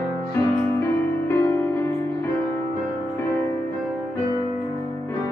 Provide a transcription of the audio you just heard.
(no speech)